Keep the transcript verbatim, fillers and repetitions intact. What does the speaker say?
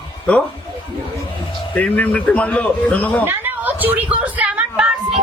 তো এমনি এমনিতে মারলো জনগণ। না না, ও চুরি করছে আমার পার্স।